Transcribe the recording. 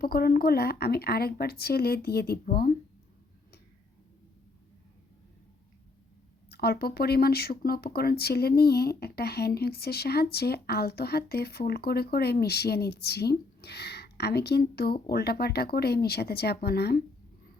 উপকরণগুলো আমি আরেকবার ছেলে দিয়ে দিব। অল্প পরিমাণ শুকনো উপকরণ ছেলে নিয়ে একটা হ্যান্ড হুইক্সের সাহায্যে আলতো হাতে ফুল করে করে মিশিয়ে নিচ্ছি। আমি কিন্তু উল্টাপাল্টা করে মিশাতে যাব না।